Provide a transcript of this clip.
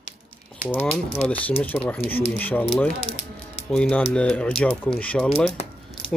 اخوان هذا السمك راح نشوي ان شاء الله وينال إعجابكم ان شاء الله.